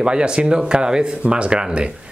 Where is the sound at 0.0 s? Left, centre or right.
Centre.